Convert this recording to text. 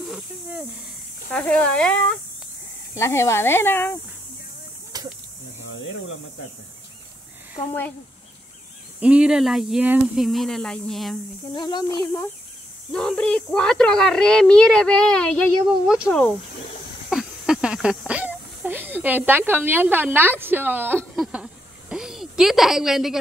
La cebadera. La cebadera. ¿La cebadera o la matata? ¿Cómo es? Mire la Jenny, mire la Jenny. Que no es lo mismo. No, hombre, 4 agarré, mire, ve, ya llevo 8. Está comiendo Nacho. Quítase, Wendy, que